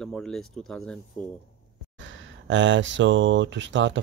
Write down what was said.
The model is 2004. So to start the